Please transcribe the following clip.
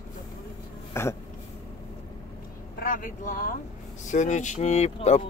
Pravidla silniční.